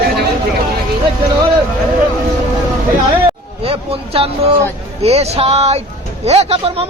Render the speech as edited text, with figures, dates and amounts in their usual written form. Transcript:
এ 55, এ 60, এ কাপড় মামা।